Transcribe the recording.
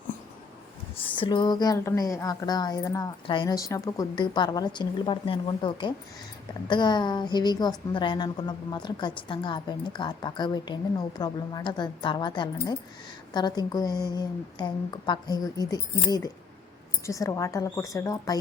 స్లోగా వెళ్ళటం. అక్కడ ఏదైనా ట్రైన్ వచ్చినప్పుడు కొద్దిగా పర్వాలేదు, చినుకులు పడుతున్నాయి అనుకుంటే ఓకే. పెద్దగా హెవీగా వస్తుంది ట్రైన్ అనుకున్నప్పుడు మాత్రం ఖచ్చితంగా ఆపేయండి, కార్ పక్కకు పెట్టేయండి, నో ప్రాబ్లం అంటే తర్వాత వెళ్ళండి. తర్వాత ఇంకో ఇంకో పక్క ఇది ఇది ఇది చూసారు, వాటర్ ఎలా కొట్టాడో ఆ పై.